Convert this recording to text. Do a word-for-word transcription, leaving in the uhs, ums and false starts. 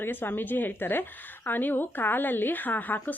ಸ್ವಾಮೀಜಿ ಹೇಳ್ತಾರೆ, ನೀವು ಕಾಲಲ್ಲಿ ಹಾಕಿಸ್.